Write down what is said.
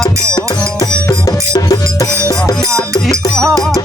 অনাদি।